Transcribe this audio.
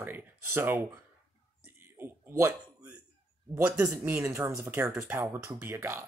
So, what does it mean in terms of a character's power to be a god?